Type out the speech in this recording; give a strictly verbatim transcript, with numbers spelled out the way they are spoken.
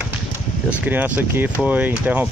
E as crianças aqui foi interrompida.